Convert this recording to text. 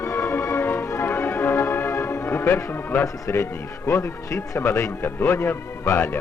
У першому класі середньої школи вчиться маленька доня Валя.